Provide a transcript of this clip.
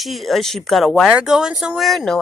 She got a wire going somewhere? No